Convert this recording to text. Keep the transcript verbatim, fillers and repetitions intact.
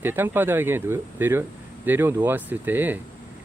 땅바닥에 내려, 내려놓았을 때에.